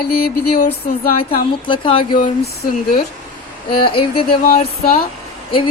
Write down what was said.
Biliyorsun zaten, mutlaka görmüşsündür. Evde de varsa.